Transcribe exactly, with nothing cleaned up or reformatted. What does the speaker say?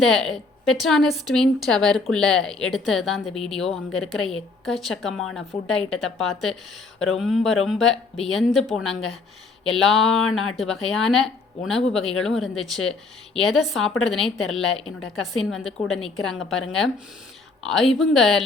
இந்த Petronas twin டவருக்குள்ளே எடுத்தது தான் அந்த வீடியோ. அங்கே இருக்கிற எக்கச்சக்கமான ஃபுட் ஐட்டத்தை பார்த்து ரொம்ப ரொம்ப வியந்து போனாங்க. எல்லா நாட்டு வகையான உணவு வகைகளும் இருந்துச்சு. எதை சாப்பிட்றதுனே தெரில. என்னோடய கசின் வந்து கூட நிற்கிறாங்க பாருங்கள். இவங்க.